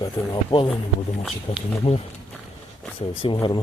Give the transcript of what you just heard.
Чекати на опалення, будемо чекати на мир. Все, всім гарного.